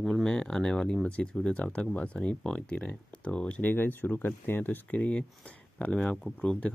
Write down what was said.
में आने वाली मज़ीद वीडियोस आप तक बआसानी पहुँचती रहें। तो चलिए गाइस शुरू करते हैं। तो इसके लिए पहले मैं आपको प्रूफ दिखा।